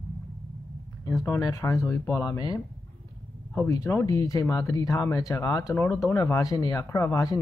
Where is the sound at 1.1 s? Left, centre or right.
Centre.